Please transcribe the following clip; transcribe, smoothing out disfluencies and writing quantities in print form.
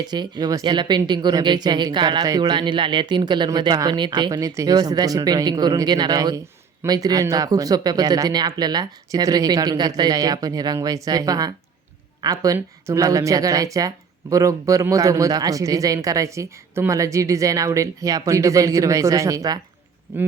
व्यवस्थित याला पेंटिंग करून घ्यायची आहे. काळा, पिवळा आणि लाल या तीन कलरमध्ये आपण येथे व्यवस्थित अशी पेंटिंग करून घेणार आहोत. मैत्रिणींनो, खूप सोप्या पद्धतीने आपल्याला चित्र हे काढून घेतलेलं आहे. आपण हे रंगवायचं आहे. पहा, आपण तुम्हाला मी गळ्याच्या बरोबर मधोमध अशी डिझाईन करायची. तुम्हाला जी डिझाईन आवडेल हे आपण डबल गिरवायचं आहे. शकता.